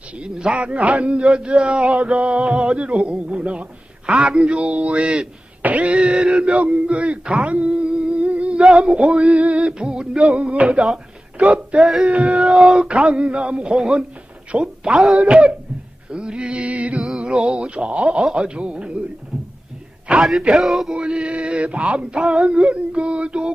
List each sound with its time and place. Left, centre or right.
0.2 s speech: centre
5.6 s speech: right
8.0 s music: right
10.2 s speech: right
20.1 s speech: right
20.5 s male singing: centre
20.9 s speech: centre